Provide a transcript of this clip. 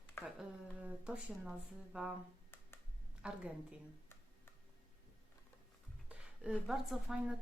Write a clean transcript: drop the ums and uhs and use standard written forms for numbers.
To się nazywa Argentin. Bardzo fajne.